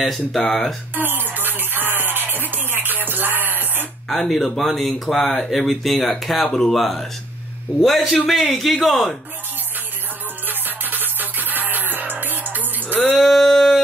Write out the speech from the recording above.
Ass and thighs. I need a Bonnie and Clyde, everything I capitalize. What you mean? Keep going.